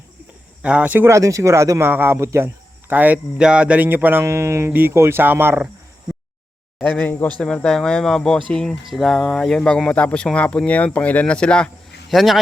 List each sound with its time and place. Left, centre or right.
0.6 s speech: right
1.0 s speech: right
1.8 s speech: right
2.1 s speech: right
2.9 s speech: right
3.3 s speech: centre
3.8 s speech: right
4.3 s speech: right
4.7 s speech: right
7.0 s speech: left
7.3 s speech: centre
8.8 s speech: centre; by 11.3 s left
11.3 s speech: centre
12.0 s speech: centre